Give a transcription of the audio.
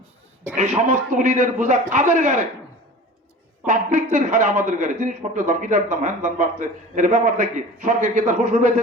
এই সমস্ত উলিদের বোঝা কাদের গাড়ে? পাবলিকদের ঘাড়ে, আমাদের ঘাড়ে। জিনিসপত্রের দাম, ইটার দাম, হ্যান দাম বাড়ছে, এর ব্যাপারটা কি? সরকার কি তার শ্বশুর বাড়িতে?